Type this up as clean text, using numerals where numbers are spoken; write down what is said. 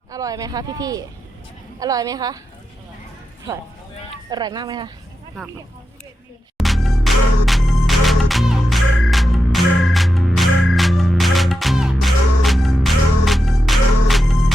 อร่อยไหมคะพี่ๆ อร่อยไหมคะ อร่อย อร่อยมากไหมคะ มาก